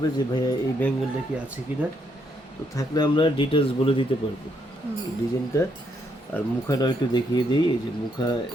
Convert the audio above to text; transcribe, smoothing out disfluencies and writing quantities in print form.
যে ভাইয়া এই ব্যাঙ্গেলটা কি আছে কিনা, তো থাকলে আমরা ডিটেলস বলে দিতে পারবো ডিজাইনটা। আর মুখাটা একটু দেখিয়ে দিই, এই যে মুখা।